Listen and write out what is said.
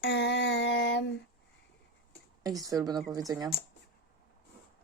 Jakie jest twoje ulubione powiedzenie?